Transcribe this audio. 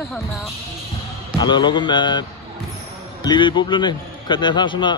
Þannig að Alveg að lokum, lífið í búblunni, hvernig er það svona?